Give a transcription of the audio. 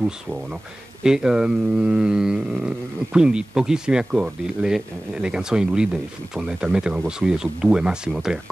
Suono. E quindi pochissimi accordi, le canzoni di Lou Reed fondamentalmente sono costruite su due, massimo tre accordi.